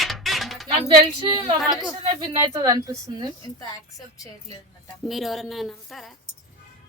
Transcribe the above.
నాకు తెలిసి మా మనిషినే విన్ అవుతుంది అనిపిస్తుంది. ఇంత యాక్సెప్ట్ చేయట్లేదు. మీరు ఎవరన్నా నమ్ముతారా?